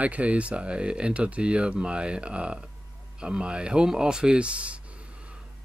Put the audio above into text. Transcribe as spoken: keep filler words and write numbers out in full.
Case, I entered here my, uh, my home office.